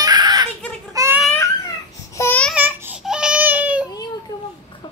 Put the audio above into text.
Ay, huwag ka.